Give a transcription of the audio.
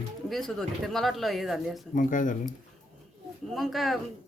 बेसूद होते ते, मला वाटलं हे झाले असं. मग काय झालं? मग काय?